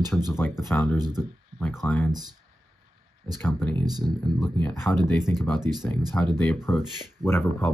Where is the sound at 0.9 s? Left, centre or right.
Centre.